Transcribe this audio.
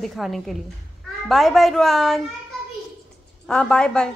दिखाने के लिए। Bye bye Ruhan. हाँ बाय बाय।